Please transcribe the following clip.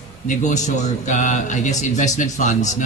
Negosyo or I guess investment funds na.